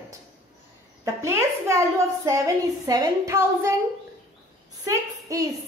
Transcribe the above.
The place value of 7 is 7,000, 6 is